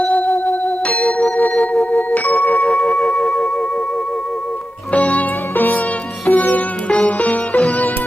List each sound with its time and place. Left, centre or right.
0.0 s music: left
2.6 s music: centre
4.9 s music: left